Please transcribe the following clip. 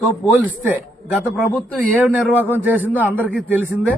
పోలిస్తే గత ప్రభుత్వం ఏ నిర్వాహకం చేసిందో అందరికీ తెలిసిందే.